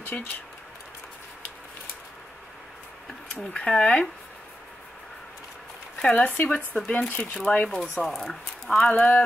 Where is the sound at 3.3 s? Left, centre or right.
Left.